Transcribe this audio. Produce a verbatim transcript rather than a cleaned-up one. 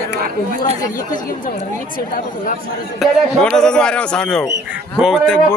युवराज एकच गेमचा होता, एक सेट दाबत लाथ मारायचं. बोनसच मार्या सांग भाऊ बहुतेक.